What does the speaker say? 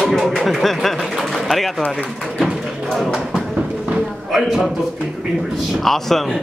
ありがとう、ありがとう。 I can't speak English. Awesome.